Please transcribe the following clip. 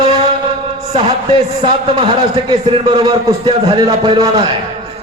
6 ते 7 महाराष्ट्र केसरींबरोबर कुस्त्या झालेला पैलवान आहे.